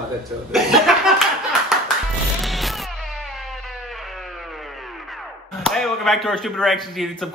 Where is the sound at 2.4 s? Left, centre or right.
Centre.